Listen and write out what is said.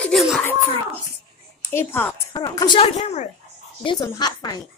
At them hot franks. It popped. Hold on. Come show the camera. Do some hot franks.